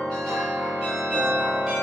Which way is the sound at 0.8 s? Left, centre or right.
Right.